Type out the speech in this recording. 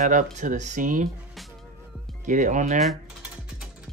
That up to the seam. Get it on there.